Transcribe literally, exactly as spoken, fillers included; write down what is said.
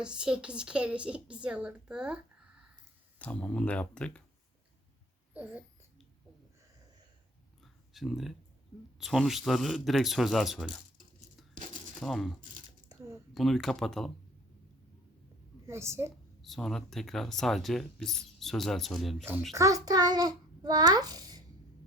Sekiz kere sekiz alırdı. Tamam, bunu da yaptık. Evet. Şimdi sonuçları direkt sözel söyle. Tamam mı? Tamam. Bunu bir kapatalım. Nasıl? Sonra tekrar sadece biz sözel söyleyelim sonuçları. Kaç tane var?